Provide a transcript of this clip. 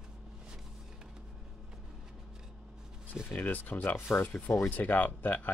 See if any of this comes out first before we take out that